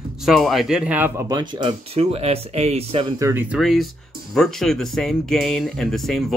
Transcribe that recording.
So I did have a bunch of 2SA733s, virtually the same gain and the same